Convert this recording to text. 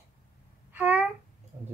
Her.